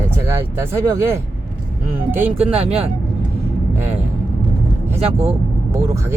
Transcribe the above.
제가 이따 새벽에 게임 끝나면 해장국 먹으러 가겠습니다.